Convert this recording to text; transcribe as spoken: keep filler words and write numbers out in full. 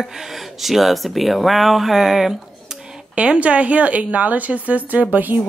She loves to be around her. M J, he'll acknowledge his sister, but he